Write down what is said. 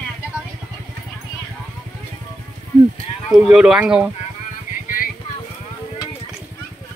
Vô đồ ăn không?